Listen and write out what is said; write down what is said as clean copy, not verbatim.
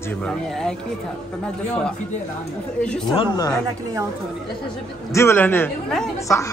ديما. يعني كليتها pas mal de fois. والله. أنا cliente. ديما لهنا، صح.